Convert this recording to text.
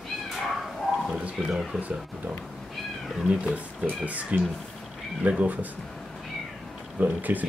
I just put down first, put down. I need the skin. Let go first. But in case it